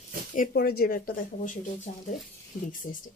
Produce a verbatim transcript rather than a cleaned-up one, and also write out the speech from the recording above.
এরপরে যে ব্যাগটা দেখাবো সেটা হচ্ছে আমাদের বিগ সাইজটা।